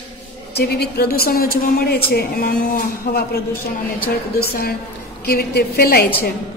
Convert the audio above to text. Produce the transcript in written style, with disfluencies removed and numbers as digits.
જે વિવિધ પ્રદૂષણો જોવા મળે છે એમાંનું હવા પ્રદૂષણ અને જળ પ્રદૂષણ કેવી રીતે ફેલાય છે.